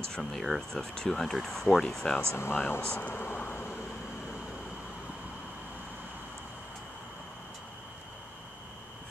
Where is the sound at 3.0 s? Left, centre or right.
Left.